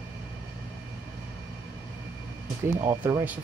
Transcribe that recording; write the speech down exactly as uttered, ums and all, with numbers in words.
Okay, authorize.